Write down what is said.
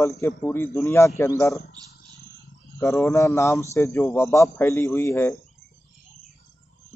बल्कि पूरी दुनिया के अंदर कोरोना नाम से जो वबा फैली हुई है।